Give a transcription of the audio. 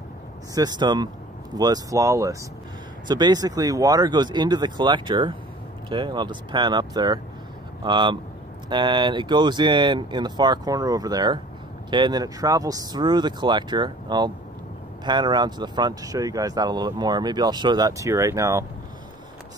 System was flawless. So basically water goes into the collector, okay, and I'll just pan up there, and it goes in the far corner over there, okay, and then it travels through the collector. I'll pan around to the front to show you guys that a little bit more. Maybe I'll show that to you right now.